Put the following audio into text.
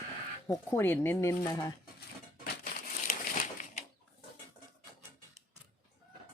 หกคู่เด่นเน้นๆนะคะ